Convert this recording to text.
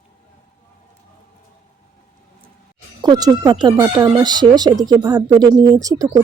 কচুর পাতা বাটা আমার শেষ, এদিকে ভাত বেড়ে নিয়েছি। তো।